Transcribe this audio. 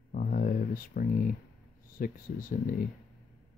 5 is springy, 6 is in the